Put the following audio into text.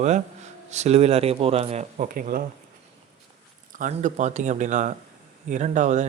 சிலுவையில் அறைய போகிறாங்க. ஓகேங்களா? அண்டு பார்த்தீங்க அப்படின்னா இரண்டாவது.